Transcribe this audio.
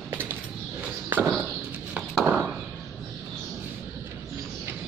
(no speech)